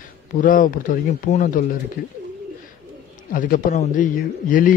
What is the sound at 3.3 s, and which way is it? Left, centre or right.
A man's voice, left.